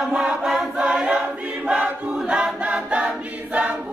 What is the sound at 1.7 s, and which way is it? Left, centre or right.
Choir, centre.